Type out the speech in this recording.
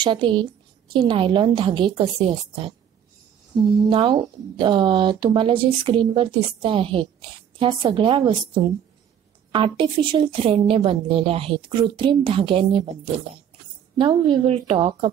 लक्षात येईल की नायलॉन धागे कसे असतात. नाव तुम्हाला जे स्क्रीनवर दिसत आहेत, ह्या सगळ्या वस्तू आर्टिफिशियल थ्रेडने बनलेल्या आहेत, कृत्रिम धाग्यांनी बनलेल्या आहेत. Now we will talk.